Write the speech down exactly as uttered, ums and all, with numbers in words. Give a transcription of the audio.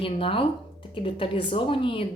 Оригінал, такі деталізовані.